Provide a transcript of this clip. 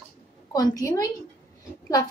Continui la